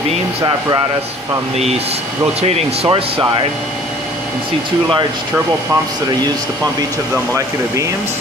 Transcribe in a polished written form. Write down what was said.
Beams apparatus from the rotating source side. You can see two large turbopumps that are used to pump each of the molecular beams.